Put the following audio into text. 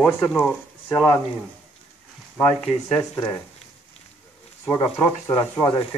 Posebno selamim majke i sestre, svoga profesora Suada.